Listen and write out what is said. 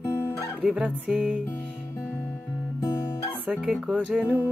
Kdy vracíš se ke kořenům.